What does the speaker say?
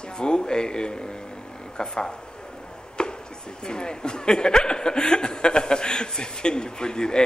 Vous et Cafard. C'est fini. C'est fini, il faut dire.